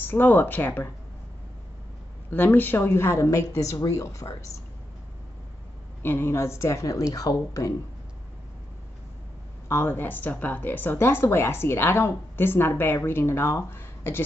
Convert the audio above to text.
Slow up, Chapper. Let me show you how to make this real first. And, you know, it's definitely hope and all of that stuff out there. So that's the way I see it. This is not a bad reading at all.